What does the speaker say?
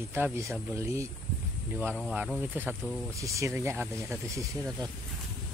Kita bisa beli di warung-warung itu satu sisirnya, katanya satu sisir atau.